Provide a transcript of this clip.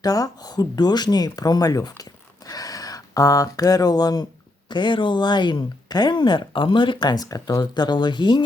Та художньої промальовки. А Керолайн Кеннер – американська тарологиня.